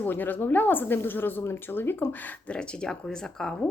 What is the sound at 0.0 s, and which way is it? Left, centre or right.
Speech, left.